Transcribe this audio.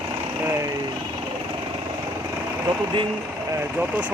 এই যতদিন যত।